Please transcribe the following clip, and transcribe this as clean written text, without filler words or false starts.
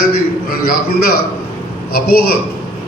అని కాకుండా అపోహ.